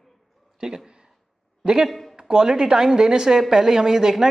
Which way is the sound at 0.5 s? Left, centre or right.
Right.